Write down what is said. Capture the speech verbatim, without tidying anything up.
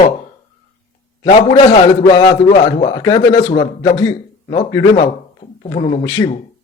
လာပို့တဲ့ဟာလည်းသူတို့ကသူတို့ကဟိုအကန့်အသတ်နဲ့ဆိုတော့တောက်ထိနော်ပြည်တွင်းမှာဖုံဖုံလုံးလုံးမရှိဘူး။